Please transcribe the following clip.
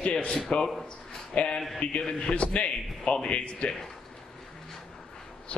Day of Sukkot and be given his name on the eighth day.